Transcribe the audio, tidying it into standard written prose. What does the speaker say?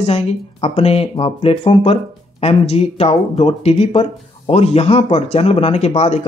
जाएंगे अपने प्लेटफॉर्म पर mgtow.tv पर, और यहाँ पर चैनल बनाने के बाद एक